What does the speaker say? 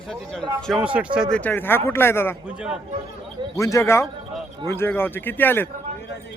6447. हा कुठला आहे दादा? गुंजगाव. गुंजगावचे किती आलेत?